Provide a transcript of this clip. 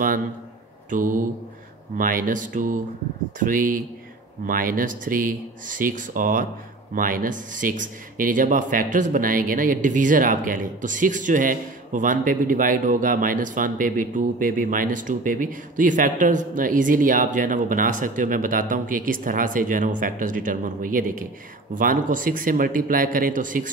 1, 2, -2, 3, -3, 6 और -6। यानी जब आप फैक्टर्स बनाएंगे ना, या डिवीज़र आप कह लें, तो 6 जो है वो 1 पे भी डिवाइड होगा, -1 पे भी, 2 पे भी, -2 पे भी। तो ये फैक्टर्स इजीली आप जो है ना वो बना सकते हो। मैं बताता हूँ कि किस तरह से जो है ना वो फैक्टर्स डिटरमिन हुए। ये देखें, 1 को 6 से मल्टीप्लाई करें तो 6।